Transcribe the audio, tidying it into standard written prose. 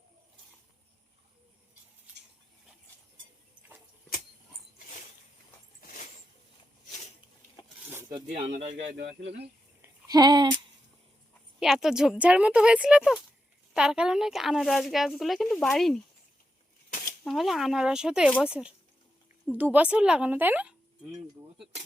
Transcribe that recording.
ভিতর দিয়ে আনারস গায়ে দেওয়া ছিল না? হ্যাঁ, এত ঝোপঝাড় মতো হয়েছিল তো, তার কারণে আনারস গাছগুলো কিন্তু বাড়িনি, নাহলে আনারস হতো এবছর। 2 বছর লাগানো, তাই না? 2 বছর।